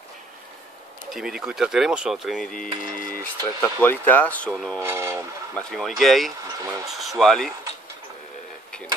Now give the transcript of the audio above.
I temi di cui tratteremo sono temi di stretta attualità, sono matrimoni gay, matrimoni omosessuali, che